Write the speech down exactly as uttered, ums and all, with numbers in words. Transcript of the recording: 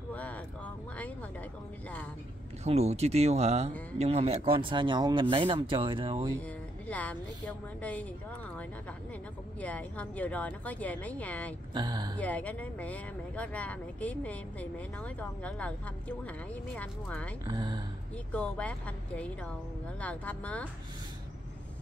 Quá con mới ấy thôi để con đi làm. Không đủ chi tiêu hả? Dạ. Nhưng mà mẹ con xa nhau gần mấy năm trời rồi. Dạ, đi làm nói chung nó đi thì có hồi nó rảnh thì nó cũng về. Hôm vừa rồi nó có về mấy ngày. À. Về cái nói mẹ mẹ có ra mẹ kiếm em thì mẹ nói con gửi lời thăm chú Hải với mấy anh ngoài. À. Với cô bác anh chị đồ gửi lời thăm hết.